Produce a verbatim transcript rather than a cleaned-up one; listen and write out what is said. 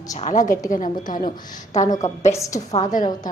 చాలా గట్టిగా నమ్ముతాను. తాను ఒక బెస్ట్ ఫాదర్ అవుతాడు.